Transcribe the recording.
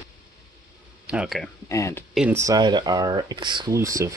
Okay, and inside our exclusive